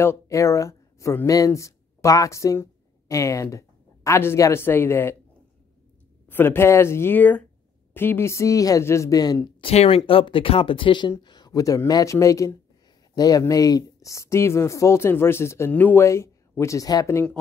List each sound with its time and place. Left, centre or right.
0.0 s speech: left
6.2 s speech: left
9.1 s speech: left
9.6 s speech: left
13.1 s speech: left
15.7 s speech: left
16.1 s speech: left
17.1 s speech: left